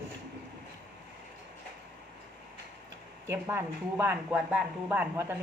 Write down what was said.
เก็บบ้านถูบ้านกวาดบ้านถูบ้านหัวตะ